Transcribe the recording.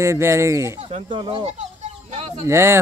प्यारे की संतों लो। जय।